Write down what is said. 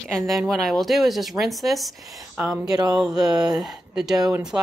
And then what I will do is just rinse this, get all the dough and flour.